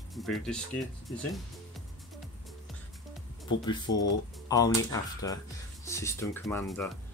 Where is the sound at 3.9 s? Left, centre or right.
Left.